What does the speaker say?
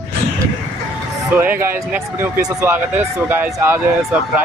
तो है guys, next video में फिर से स्वागत है। सो गाइस आज है सरप्राइज।